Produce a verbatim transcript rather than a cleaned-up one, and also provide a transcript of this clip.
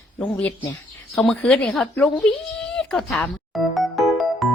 ลุงวิทย์เนี่ยเขาเมื่อคืนนี่เขาลุงวิทย์เขาถาม